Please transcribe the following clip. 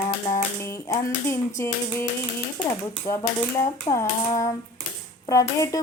జ్ఞానాన్ని అందించేవే ఈ ప్రభుత్వ బడులప్ప. ప్రైవేటు.